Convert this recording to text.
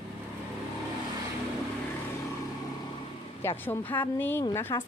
อยากชมภาพนิ่งนะคะ